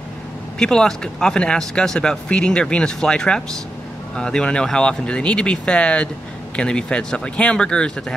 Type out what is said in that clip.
People often ask us about feeding their Venus flytraps. They want to know how often do they need to be fed? Can they be fed stuff like hamburgers? Does it